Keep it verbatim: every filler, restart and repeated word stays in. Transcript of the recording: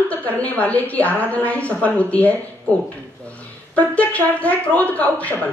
करने वाले की आराधना ही सफल होती है। कोट। प्रत्यक्ष अर्थ है क्रोध का उपशमन।